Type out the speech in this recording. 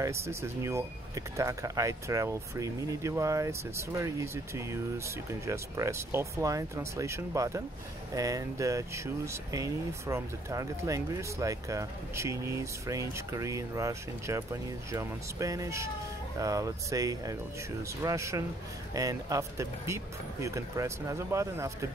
Guys, this is new Ectaco iTravel Free Mini device. It's very easy to use. You can just press offline translation button and choose any from the target language like Chinese, French, Korean, Russian, Japanese, German, Spanish. Let's say I will choose Russian, and after beep you can press another button. After